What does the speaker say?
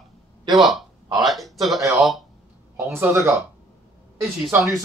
对吧？好，来这个 L，红色这个一起上去。